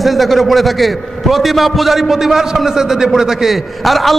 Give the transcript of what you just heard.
সেজদা করে পড়ে থাকে, প্রতিমা পূজারী প্রতিমার সামনে সেজদা দিয়ে পড়ে থাকে, আর।